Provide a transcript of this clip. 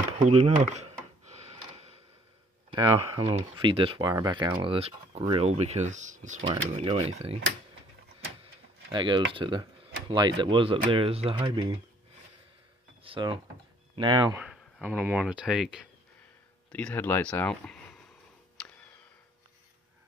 Pulled enough. Now I'm going to feed this wire back out of this grill because this wire doesn't go anything. That goes to the light that was up there is the high beam. So now I'm going to want to take these headlights out.